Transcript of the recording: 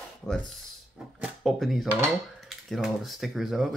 Let's open these all, get all the stickers out.